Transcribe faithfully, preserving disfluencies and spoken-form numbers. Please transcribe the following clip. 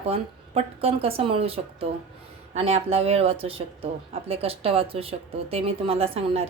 आपण पटकन कसं मळू शकतो आणि आपला वेळ वाचू शकतो, आपले कष्ट वाचू शकतो, ते मी तुम्हाला सांगणार.